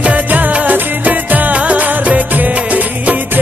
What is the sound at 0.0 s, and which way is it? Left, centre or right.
Music of bollywood, right.